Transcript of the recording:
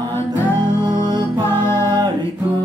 बादल पारेको।